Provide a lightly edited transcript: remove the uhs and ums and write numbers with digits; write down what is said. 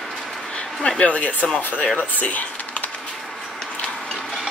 I might be able to get some off of there. Let's see.